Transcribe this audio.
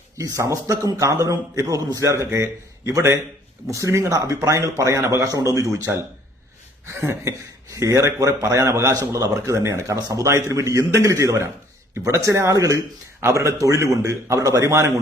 ഈ സമസ്തക്കും കാന്തപുരം എപ്പോഴും മുസ്ലിയാർക്കൊക്കെ ഇവിടെ മുസ്ലിമീങ്ങളുടെ അഭിപ്രായങ്ങൾ പറയാൻ അവകാശമുണ്ടോ എന്ന് ചോദിച്ചാൽ ഏറെക്കുറെ പറയാൻ അവകാശമുള്ളത് അവർക്ക് തന്നെയാണ്. കാരണം സമുദായത്തിന് വേണ്ടി എന്തെങ്കിലും ചെയ്തവരാണ്. ഇവിടെ ചില ആളുകൾ അവരുടെ തൊഴിൽ കൊണ്ട്, അവരുടെ വരുമാനം കൊണ്ട്.